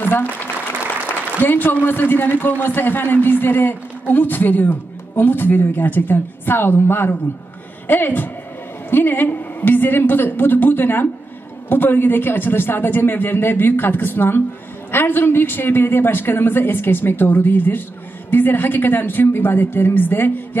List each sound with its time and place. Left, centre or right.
0.0 s applause: left
1.4 s a man's voice: left